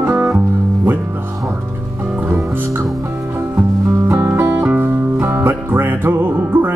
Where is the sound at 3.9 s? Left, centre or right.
Right.